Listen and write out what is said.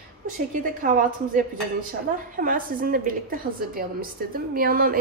Bu şekilde kahvaltımızı yapacağız inşallah. Hemen sizinle birlikte hazırlayalım istedim. Bir yandan